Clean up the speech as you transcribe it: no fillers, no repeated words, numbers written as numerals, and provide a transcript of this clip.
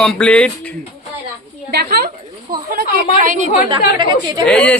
Complete. দেখাও, কখনো cake খাইনি তো, দেখো এটাকে কেটে। এই যে।